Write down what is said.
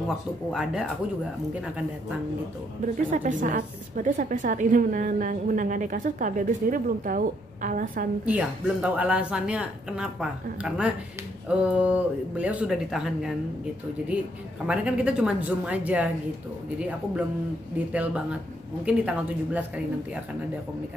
Waktuku ada, aku juga mungkin akan datang gitu. Berarti sampai saat ini menangani kasus, Kak Beby sendiri belum tahu alasan. Iya, belum tahu alasannya kenapa. Karena beliau sudah ditahan kan gitu. Jadi kemarin kan kita cuma Zoom aja gitu. Jadi aku belum detail banget. Mungkin di tanggal 17 kali nanti akan ada komunikasi.